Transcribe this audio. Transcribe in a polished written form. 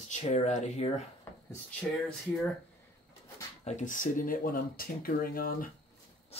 Chair out of here. This chair's here. I can sit in it when I'm tinkering on.